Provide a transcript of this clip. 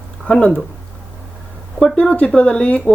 11. ಕೊಟ್ಟಿರೋ ಚಿತ್ರದಲ್ಲಿ.